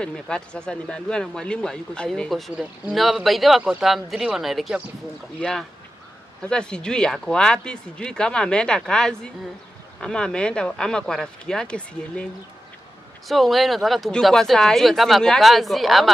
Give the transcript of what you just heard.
Nimepata sasa, nimeambiwa na mwalimu hayuko shuleni. Hayuko shule. Na by the way wako term 3 wanaelekea kufunga. Yeah. Sasa sijui yako wapi, sijui kama ameenda kazi ama ameenda ama kwa rafiki yake, sielewi. So wewe unataka Juu kwa saa tumtafute tujue kama hii simu ako kazi yake iko ama.